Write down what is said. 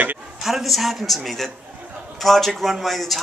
How did this happen to me that Project Runway, the